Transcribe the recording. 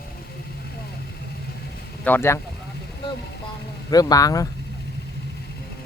จอดยัง เริ่มบางแล้ว เริ่มบางแล้ว